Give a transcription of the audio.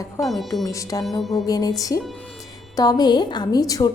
দেখো আমি একটু মিষ্টান্ন ভোগ এনেছি। তবে আমি ছোট।